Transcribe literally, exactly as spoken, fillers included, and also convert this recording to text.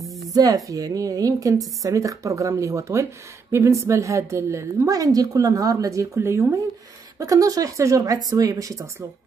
بزاف، يعني يمكن تستعملي داك ال programme اللي هو طويل. mais بالنسبة لهاد المواعن ديال كل نهار ولا ديال كل يومين ما كنظنش غيحتاجوا أربعة سوايع باش يتغسلوا.